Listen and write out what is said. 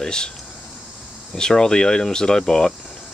These are all the items that I bought.